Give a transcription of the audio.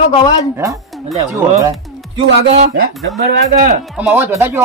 અવાજ? હે? એટલે ચેવું વપરાય? શું વાગે? હે? જબ્બર વાગે. આમ અવાજ વધારજો.